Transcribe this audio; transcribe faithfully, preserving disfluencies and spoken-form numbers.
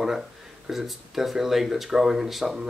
On it, because it's definitely a league that's growing into something.